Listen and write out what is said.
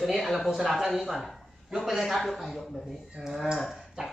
ตัวนี้ลำโพงสลับด้านนี้ก่อน ยกไปเลยครับ ยกไปยกแบบนี้ จาก